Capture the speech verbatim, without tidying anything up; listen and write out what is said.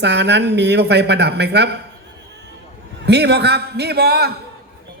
ษานั้นมีบั้งไฟประดับไหมครับ มีบ่ครับ มีบ่